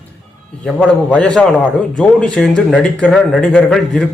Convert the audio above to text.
எவ்வளவு வயசானாலும் ஜோடி சேர்ந்து நடிக்கிற நடிகர்கள்.